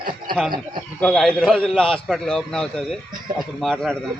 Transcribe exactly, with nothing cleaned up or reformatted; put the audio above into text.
ఇంకొక ఐదు రోజుల్లో హాస్పిటల్ ఓపెన్ అవుతుంది, అప్పుడు మాట్లాడదాం.